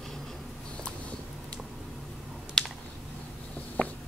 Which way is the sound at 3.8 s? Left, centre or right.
Left.